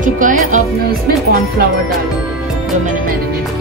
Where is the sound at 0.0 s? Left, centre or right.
Right.